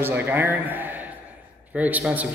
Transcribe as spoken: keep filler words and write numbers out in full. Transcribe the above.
Like iron, very expensive.